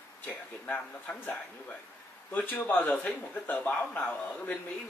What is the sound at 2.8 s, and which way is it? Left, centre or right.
Speech, centre.